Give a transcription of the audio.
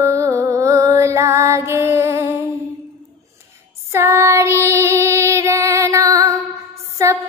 लागे। सारी रैना।